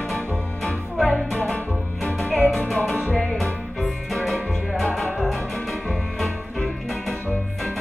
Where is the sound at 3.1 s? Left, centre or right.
Centre.